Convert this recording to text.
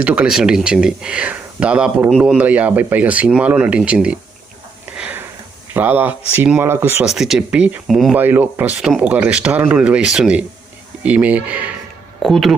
కలిసి నటించింది. దాదాపు 250 పైగా సినిమాలో నటించింది. రాధా సినిమాలకు స్వస్తి చెప్పి ముంబైలో ప్రస్తుతం ఒక రెస్టారెంట్ నిర్వహిస్తుంది. ఈమె కూతురు.